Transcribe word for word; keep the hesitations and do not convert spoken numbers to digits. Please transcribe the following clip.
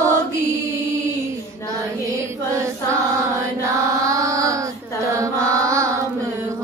होगी, ना ये फसाना तमाम।